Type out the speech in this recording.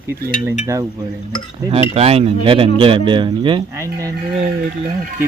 કેટલી લઈને જવું પડે. હા, તો આઈને ઘરે ને ઘરે બેવાની કે. આઈને એટલે હું.